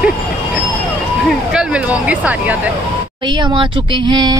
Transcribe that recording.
कल मिलवाऊंगी सारिया ते। भैया हम आ चुके हैं।